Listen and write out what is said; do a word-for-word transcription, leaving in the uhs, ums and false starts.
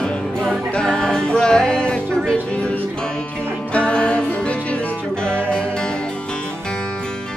One times rags to riches, twenty-two times the riches to rags.